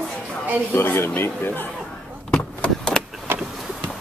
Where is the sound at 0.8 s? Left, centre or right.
Left.